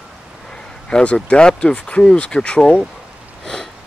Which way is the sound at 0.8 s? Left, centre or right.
Centre.